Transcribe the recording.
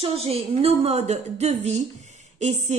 Changer nos modes de vie. Et c'est